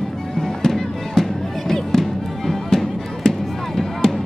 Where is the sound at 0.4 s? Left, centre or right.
Centre.